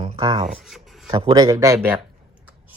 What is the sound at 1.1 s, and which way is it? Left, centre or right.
Speech, centre.